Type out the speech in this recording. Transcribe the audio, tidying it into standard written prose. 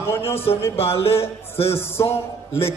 Bango nyonso mibale, ce sont les